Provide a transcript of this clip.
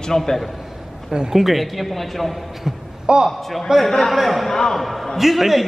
Tirar um pega. Com quem? E aqui é pra nós tirar um. Ó, peraí. Diz o Ney.